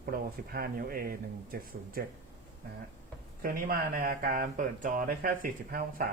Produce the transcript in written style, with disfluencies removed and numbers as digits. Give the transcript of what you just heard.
Pro 15 นิ้ว A1707 นะฮะเครื่องนี้มาในอาการเปิดจอได้แค่ 45 องศา